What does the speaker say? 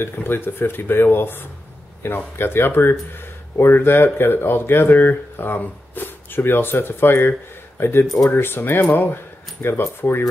Did complete the 50 Beowulf, you know, got the upper, ordered that, got it all together. Should be all set to fire. I did order some ammo. Got about 40.